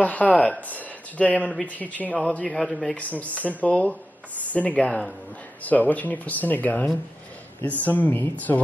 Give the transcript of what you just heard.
Hot. Today I'm going to be teaching all of you how to make some simple sinigang. So what you need for sinigang is some meat. So